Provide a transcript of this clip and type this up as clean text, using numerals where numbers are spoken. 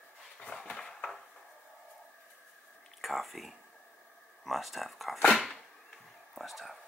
Coffee. Must have coffee. Must have.